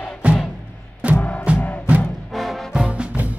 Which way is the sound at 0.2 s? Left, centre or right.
Centre.